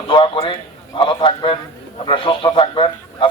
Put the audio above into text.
দোয়া করি ভালো থাকবেন, আপনারা সুস্থ থাকবেন।